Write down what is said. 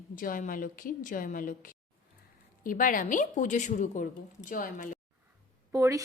জয় মা লক্ষ্মী, জয় মা লক্ষ্মী। এবার আমি পুজো শুরু করব। জয় মা।